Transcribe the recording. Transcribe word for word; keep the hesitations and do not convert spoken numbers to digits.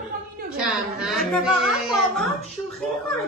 کم. اتفاقا بابام شوخی می‌کنه.